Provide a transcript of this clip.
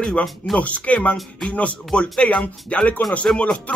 Arriba, nos queman y nos voltean. Ya le conocemos los trucos.